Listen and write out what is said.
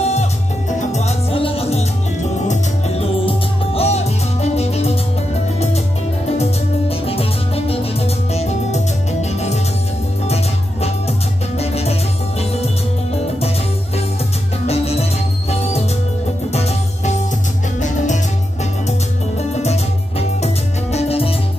(no speech)